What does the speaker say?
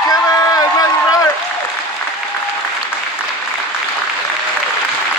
Kevin, love you, brother.